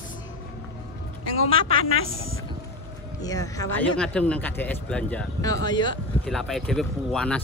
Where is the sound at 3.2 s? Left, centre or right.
Centre.